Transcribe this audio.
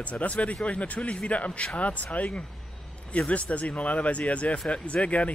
Das werde ich euch natürlich wieder am Chart zeigen. Ihr wisst, dass ich normalerweise ja sehr, sehr gerne